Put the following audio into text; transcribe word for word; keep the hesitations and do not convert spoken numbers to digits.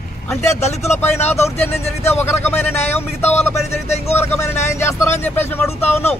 అంటే దళితుల పైన దౌర్జన్యం జరిగితే ఒక రకమైన న్యాయం, మిగతా వాళ్ళ పైన జరిగితే ఇంకొక రకమైన న్యాయం చేస్తారా అని చెప్పేసి మేము అడుగుతా ఉన్నాం.